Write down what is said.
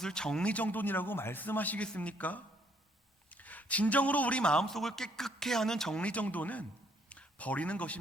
정리정돈이라고 말씀하시겠습니까? 진정으로 우리 마음속을 깨끗게 하는 정리정돈은 버리는 것입니다.